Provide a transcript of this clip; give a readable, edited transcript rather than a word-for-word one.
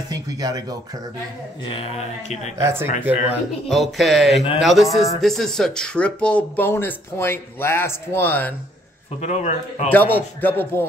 I think we got to go Kirby. Yeah, keep it. That's a good one. Okay. Now this is a triple bonus point. Last one. Flip it over. Oh, double